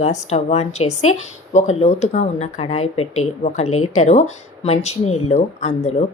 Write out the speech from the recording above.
Stove on చేసి ఒక లోతుగా ఉన్న కడాయి పెట్టి 1 లీటరు మంచినీళ్ళు అందులో.